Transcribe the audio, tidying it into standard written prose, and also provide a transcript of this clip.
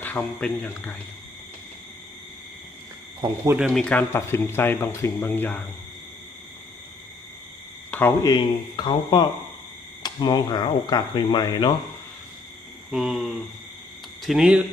ทำเป็นอย่างไร ของคุณเนี่ยมีการตัดสินใจบางสิ่งบางอย่าง เขาเองเขาก็ มองหาโอกาสใหม่ๆเนาะ ทีนี้